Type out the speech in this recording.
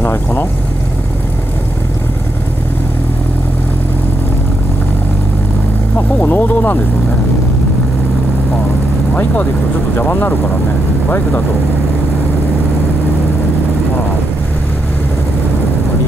ないかな。まあ、ここ農道なんでしょうね。まあ、マイカーで行くとちょっと邪魔になるからね。バイクだと、まあ、